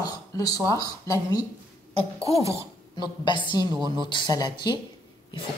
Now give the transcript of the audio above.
Le soir, la nuit, on couvre notre bassine ou notre saladier. Il faut.